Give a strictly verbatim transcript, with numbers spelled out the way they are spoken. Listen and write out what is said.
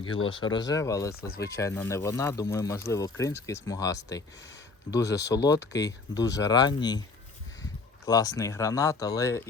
Гілоша рожева, але це, звичайно, не вона. Думаю, можливо, кримський смугастий. Дуже солодкий, дуже ранній, класний гранат, але.